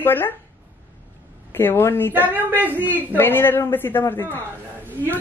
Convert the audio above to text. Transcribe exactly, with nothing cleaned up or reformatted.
Escuela? Qué bonita. Dame un besito. Ven y dale un besito a Martita. No, no, you.